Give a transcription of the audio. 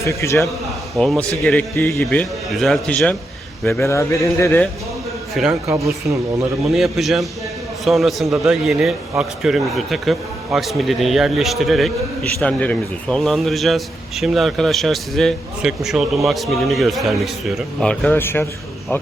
Sökeceğim. Olması gerektiği gibi düzelteceğim ve beraberinde de fren kablosunun onarımını yapacağım. Sonrasında da yeni aks körümüzü takıp aks milini yerleştirerek işlemlerimizi sonlandıracağız. Şimdi arkadaşlar, size sökmüş olduğum aks milini göstermek istiyorum. Arkadaşlar,